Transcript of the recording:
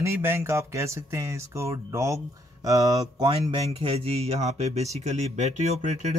Money bank आप कह सकते हैं इसको, dog coin bank है जी। यहाँ पे basically battery operated.